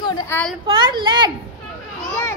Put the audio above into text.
Good. L for leg.